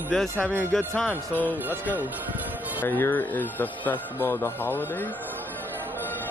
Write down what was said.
Just having a good time, so let's go. Right here is the Festival of the Holidays.